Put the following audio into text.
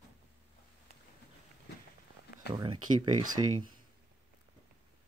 So we're going to keep AC.